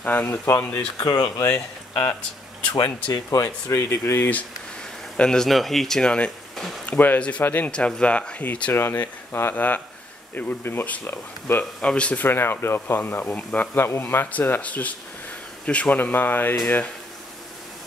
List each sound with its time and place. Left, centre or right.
0.0 s speech: left
0.9 s speech: left
2.7 s speech: left
3.7 s speech: left
5.1 s speech: centre
6.9 s speech: left
11.8 s speech: centre
13.7 s speech: left